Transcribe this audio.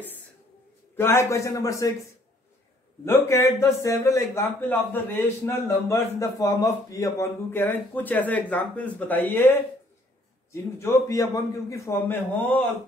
क्या है question number 6? Look at the several example of the rational numbers in the form of p upon q। कह रहे हैं कुछ ऐसे एग्जाम्पल्स बताइए जिन जो p upon q की फॉर्म में हो और।